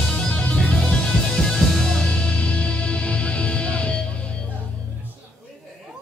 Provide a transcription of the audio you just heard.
(no speech)